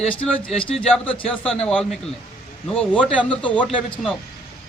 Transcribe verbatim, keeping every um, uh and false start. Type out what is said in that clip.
ఎస్టీలో ST జాబితా చేస్తానే వాల్మీకుల్ని. నువ్వు ఓటే అందరితో ఓట్లు వేయించుకున్నావు.